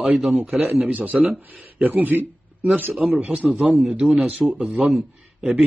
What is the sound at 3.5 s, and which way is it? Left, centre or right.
A man's voice, centre.